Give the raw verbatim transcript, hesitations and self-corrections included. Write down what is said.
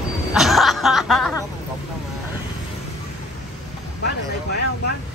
Có măng cụt đâu mà. Bác này khỏe không bác?